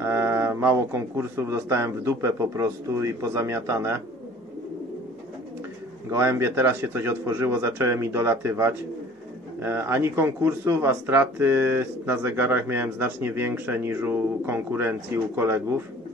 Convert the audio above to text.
Mało konkursów, dostałem w dupę po prostu i pozamiatane. Gołębie, teraz się coś otworzyło, zaczęły mi dolatywać. Ani konkursów, a straty na zegarach miałem znacznie większe niż u konkurencji, u kolegów.